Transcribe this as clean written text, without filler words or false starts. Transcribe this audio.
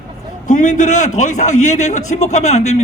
국민들은 더 이상 이에 대해서 침묵하면 안 됩니다.